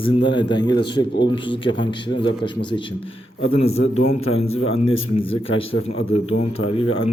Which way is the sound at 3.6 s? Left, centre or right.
Left.